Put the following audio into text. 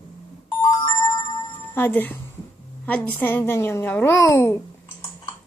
Hadi. Hadi seni deniyorum yavrum.